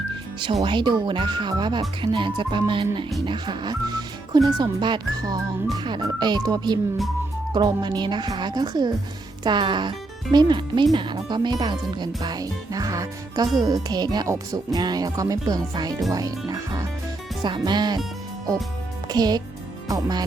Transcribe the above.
โชว์ให้ดูนะคะว่าแบบขนาดจะประมาณไหนนะคะ คุณสมบัติของถาดตัวพิมพ์กลมอันนี้นะคะ ก็คือจะไม่หนาแล้วก็ไม่บางจนเกินไปนะคะ ก็คือเค้กเนี่ยอบสุกง่ายแล้วก็ไม่เปลืองไฟด้วยนะคะ สามารถอบเค้กออกมา